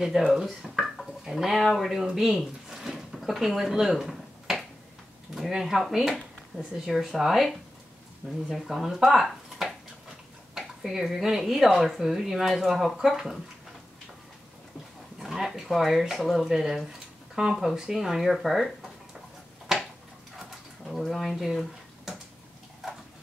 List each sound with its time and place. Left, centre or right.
0.3 s speech: centre
6.5 s speech: right
6.9 s speech: centre
15.1 s speech: centre
16.4 s speech: centre
20.3 s pigeon: centre